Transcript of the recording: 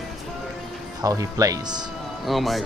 How he plays. Oh my.